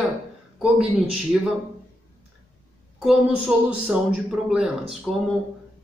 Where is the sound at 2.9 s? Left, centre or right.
Centre.